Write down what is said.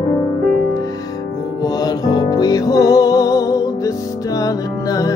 What hope we hold this starlit night.